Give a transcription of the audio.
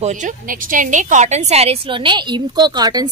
Next అండి, cotton saris లోనే ఇమ్కో cotton.